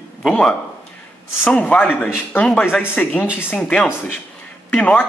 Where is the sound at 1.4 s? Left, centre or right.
Left.